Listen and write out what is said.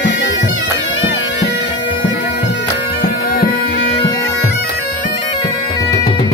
(no speech)